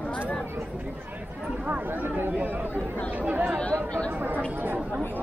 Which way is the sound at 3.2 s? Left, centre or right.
Right.